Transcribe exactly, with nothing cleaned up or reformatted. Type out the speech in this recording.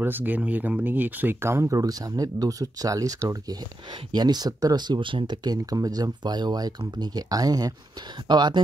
Gain हुई है company की एक सौ इक्यावन करोड़ के सामने दो सौ चालीस करोड़ की है, यानी सत्तर अस्सी परसेंट तक के इनकम में jump Y O Y company के आए हैं। अब आते हैं।